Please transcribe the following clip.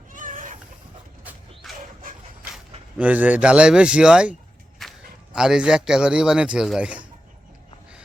ওই যে ঢালাই বেশি হয়, আর এই যে একটা করে বানিয়ে থুয়ে যায়।